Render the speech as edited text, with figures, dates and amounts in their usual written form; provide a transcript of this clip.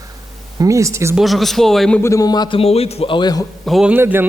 Місць із Божого Слова, і ми будемо мати молитву, але головне для